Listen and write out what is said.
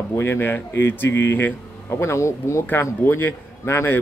Bụ onye na-eti gị ihe, ọ bụrụ na bụ nwoke ahụ bụ onye na-anaghị.